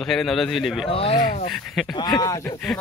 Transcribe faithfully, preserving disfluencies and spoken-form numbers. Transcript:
الخير ولاد في ليبيا. آه.